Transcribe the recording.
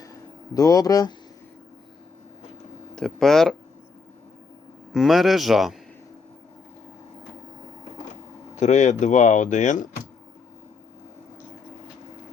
Добре. Тепер мережа. 3, 2, 1.